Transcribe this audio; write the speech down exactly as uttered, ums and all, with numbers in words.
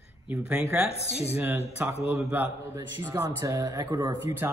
Eva Pankratz. She's gonna talk a little bit about a little bit. She's gone to Ecuador a few times.